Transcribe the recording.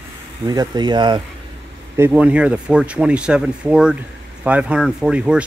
And we got the big one here, the 427 Ford, 540 horsepower.